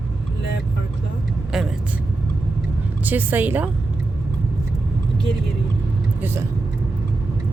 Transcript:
L Park'la. Evet. Çift sayıyla? Geri geri. Güzel.